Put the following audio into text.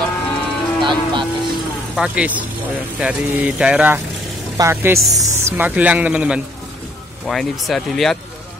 Setayu Pakis. Pakis. Oh, dari daerah Pakis Magelang teman-teman. Wah, ini bisa dilihat.